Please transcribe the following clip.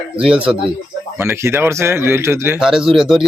জুয়েল চৌধুরী। মানে খিদা করছে জুয়েল চৌধুরী? তারে জুড়ে।